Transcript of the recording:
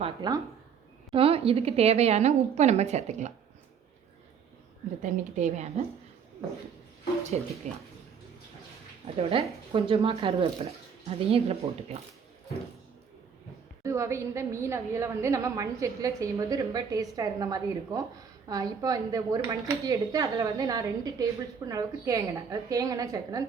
பார்க்கலாம். இப்போ இதுக்கு தேவையான உப்பை நம்ம சேர்த்துக்கலாம். இந்த தண்ணிக்கு தேவையான உப்பு சேர்த்துக்கலாம். அதோட கொஞ்சமாக கருவேப்பிலை அதையும் இதில் போட்டுக்கலாம். பொதுவாகவே இந்த மீன் அவியலை வந்து நம்ம மண் சட்டியில் செய்யும்போது ரொம்ப டேஸ்ட்டாக இருந்த மாதிரி இருக்கும். இப்போ இந்த ஒரு மண் சட்டி எடுத்து அதில் வந்து நான் 2 டேபிள் ஸ்பூன் அளவுக்கு தேங்காய் எண்ணெய் சேர்க்கணும்.